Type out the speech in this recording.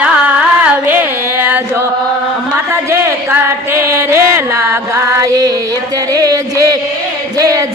આવે જો. માતા જે કટેરે લગાए तेरे जे जे।